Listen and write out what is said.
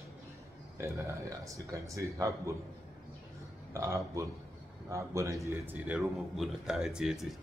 And as you can see, akpon, akpon, akpon eti eti, the room okpon ata eti eti.